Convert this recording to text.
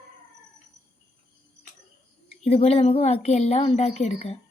ഇതുപോലെ നമുക്ക് ബാക്കിയെല്ലാം ഉണ്ടാക്കിയെടുക്കാം.